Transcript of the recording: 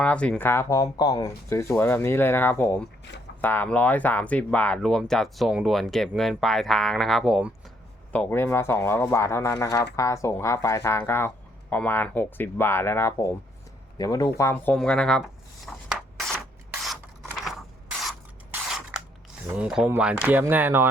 ครับสินค้าพร้อมกล่องสวยๆแบบนี้เลยนะครับผม 330 บาทรวมจัดส่งด่วนเก็บเงินปลายทางนะครับผม ตกเล่มละ200กว่าบาทเท่านั้นนะครับ ค่าส่งค่าปลายทางก็ประมาณ 60 บาทแล้วนะครับผม เดี๋ยวมาดูความคมกันนะครับ คมหวานเจี๊ยบแน่นอน